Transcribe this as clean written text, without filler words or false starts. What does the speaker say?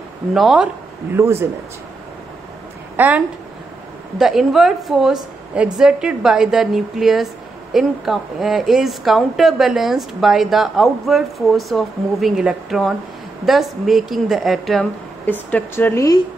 nor lose energy. And the inward force exerted by the nucleus is counterbalanced by the outward force of moving electron, thus making the atom structurally